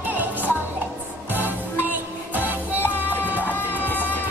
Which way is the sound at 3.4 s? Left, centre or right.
Left.